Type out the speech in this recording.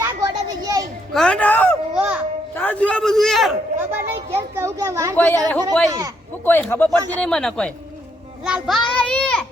ગોડા થઈ ગયા. કરંટ આવ્યો? ઓવા. તાર જોવા બધું યાર. ખબર નહીં, ઘેર કહું કે વાર. કોઈ યાર, હું કોઈ ખબર પડતી નહીં મને કોઈ. લાલભાઈ.